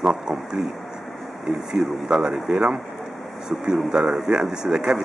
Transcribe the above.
Not complete. Inferior medullary velum, superior medullary velum, and this is a cavity.